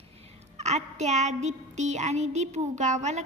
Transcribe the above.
आत्या, दीप्ती आणि दीपू गावाला.